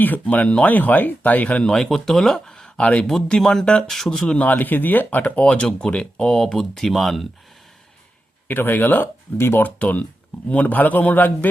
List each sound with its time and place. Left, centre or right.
0.0 s speech: left
1.6 s speech: centre
2.8 s speech: left
3.1 s speech: centre
4.4 s speech: left
5.3 s speech: left; by 7.3 s centre
8.4 s speech: left
9.6 s speech: left